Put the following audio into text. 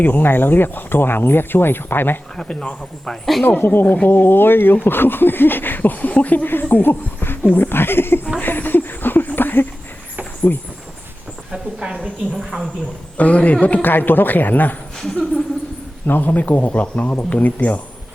อยู่ข้างในแล้วเรียกโทรหามึงเรียกช่วยไปไหม ถ้าเป็นน้องเขากูไป โอ้โหโอ้โหกูไม่ไปกูไม่ไป อุ้ย ถ้าตุ๊กแกมันก็กินข้างคาวจริงเหรอ เออดิก็ตุ๊กแกตัวเท่าแขนน่ะ น้องเขาไม่โกหกหรอกน้องเขาบอกตัวนิดเดียว